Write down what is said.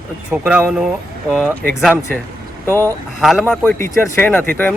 છોકરાઓનો exam છે, તો હાલમાં કોઈ ટીચર છે નથી, તો એમને.